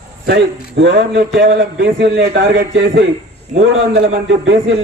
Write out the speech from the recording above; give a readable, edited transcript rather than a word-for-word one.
Only కేవలం బీసీలనే target చేసి 300 మంది బీసీలు.